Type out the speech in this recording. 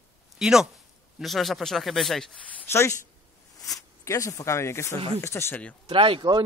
Y no, no son esas personas que pensáis. Sois... ¿Quieres enfocarme bien? Que esto es serio. Trae, coño.